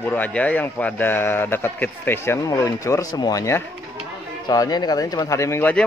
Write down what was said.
Buru aja yang pada dekat Kidz Station meluncur semuanya. Soalnya ini katanya cuma hari Minggu aja.